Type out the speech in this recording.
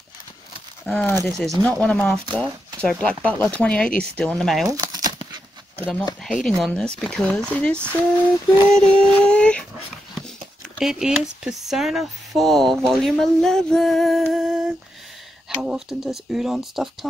This is not what I'm after. So Black Butler 28 is still in the mail. But I'm not hating on this because it is so pretty. It is Persona 4 Volume 11. How often does Udon stuff come?